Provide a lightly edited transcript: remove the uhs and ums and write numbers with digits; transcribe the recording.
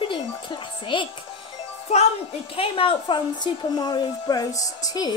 Pretty classic. It came out from Super Mario Bros. 2.